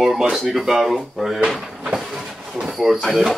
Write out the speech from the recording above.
My sneaker battle right here. Looking forward to that.